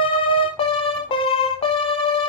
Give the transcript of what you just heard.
(no speech)